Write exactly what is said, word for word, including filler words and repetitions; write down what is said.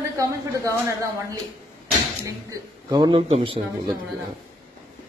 Commissioner to governor தான் only link. Governor commissioner உள்ளதுக்கு.